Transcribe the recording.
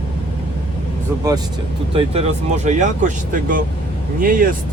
Zobaczcie, tutaj teraz może jakość tego nie jest.